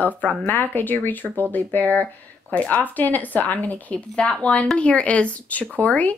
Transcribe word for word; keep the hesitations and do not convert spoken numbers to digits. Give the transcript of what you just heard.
From MAC, I do reach for Boldly Bare quite often, so I'm gonna keep that one. Here is Chicory.